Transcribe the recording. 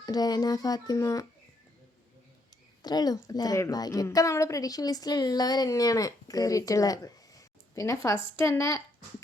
റേന ഫാത്തിമ, അത്രേ ഉള്ളൂ അല്ലേ? ബാക്കിയൊക്കെ നമ്മുടെ പ്രഡിക്ഷൻ ലിസ്റ്റിലുള്ളവർ തന്നെയാണ് കയറിയിട്ടുള്ളത്. പിന്നെ ഫസ്റ്റ് തന്നെ.